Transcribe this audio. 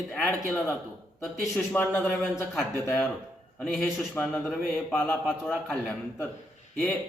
Add केला जातो, तर ते सूक्ष्म अन्नद्रव्यांचं खाद्य तयार होतं आणि हे सूक्ष्म अन्नद्रव्य हे पाला पाचोळा खाल्ल्यानंतर हे.